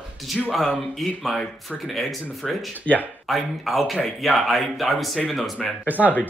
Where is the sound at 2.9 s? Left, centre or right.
Left.